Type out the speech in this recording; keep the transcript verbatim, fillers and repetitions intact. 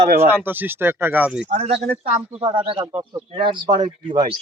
শান্তশিষ্ট একটা গাভী। আরে দেখেন চামচুচাটা দেখান দর্শক, একবারে কি ভাই।